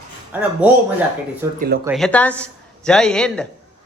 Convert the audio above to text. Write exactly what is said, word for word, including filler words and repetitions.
અને બહુ મજા કરી સુરતી લોકોએ. હેતાંશ, જય હિન્દ.